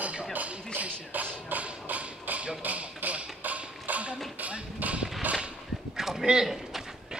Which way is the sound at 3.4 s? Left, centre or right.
Right.